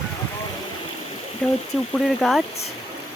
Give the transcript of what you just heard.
এটা হচ্ছে উপরের গাছ।